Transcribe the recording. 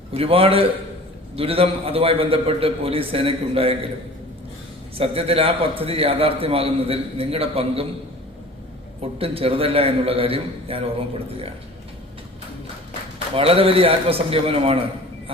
ഒരുപാട് ദുരിതം അതുമായി ബന്ധപ്പെട്ട് പോലീസ് സേനയ്ക്കുണ്ടായെങ്കിലും സത്യത്തിൽ ആ പദ്ധതി യാഥാർത്ഥ്യമാകുന്നതിൽ നിങ്ങളുടെ പങ്കും ഒട്ടും ചെറുതല്ല എന്നുള്ള കാര്യം ഞാൻ ഓർമ്മപ്പെടുത്തുകയാണ്. വളരെ വലിയ ആത്മസംയമനമാണ്.